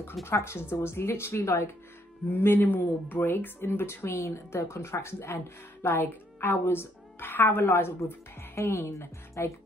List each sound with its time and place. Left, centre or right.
0.2 s a woman's voice: left